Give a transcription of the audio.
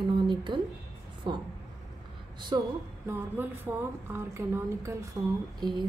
Canonical form. So normal form or canonical form is